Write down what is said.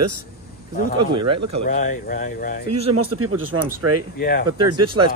This, because they look ugly, right? Look how they So usually most of the people just run them straight. Yeah. But their ditch lights.